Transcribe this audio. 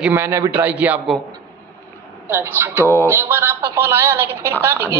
कि मैंने अभी ट्राई किया आपको। अच्छा, तो एक बार आपका कॉल आया लेकिन फिर काट गया।